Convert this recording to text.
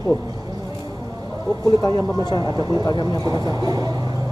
Oh, kulit ayam pemirsa, ada kulit ayamnya pemirsa.